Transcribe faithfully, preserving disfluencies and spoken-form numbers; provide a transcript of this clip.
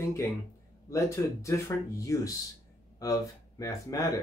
Thinking led to a different use of mathematics.